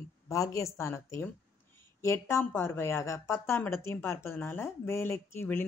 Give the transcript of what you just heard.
பாக்கியஸ்தானத்தையும் 8ஆம் பார்வையாக 10ஆம் இடத்தையும் பார்ப்பதனால வேலைக்கு வெளி.